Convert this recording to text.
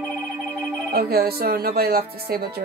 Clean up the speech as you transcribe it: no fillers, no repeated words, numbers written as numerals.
Okay, so nobody left this table.